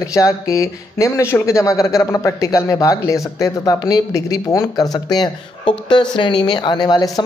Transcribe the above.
परीक्षा के निम्न शुल्क जमा कर कर अपना प्रैक्टिकल में भाग ले सकते हैं तथा अपनी डिग्री पूर्ण कर सकते हैं। उक्त श्रेणी में आने वाले।